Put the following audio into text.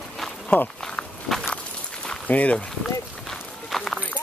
Huh. Me neither.